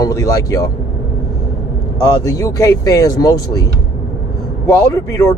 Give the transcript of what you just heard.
Really like y'all. The UK fans mostly. Wilderbeat or